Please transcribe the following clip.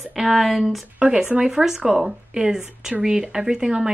And okay, so my first goal is to read everything on my